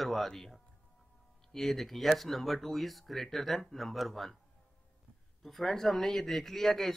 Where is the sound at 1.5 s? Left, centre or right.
Centre.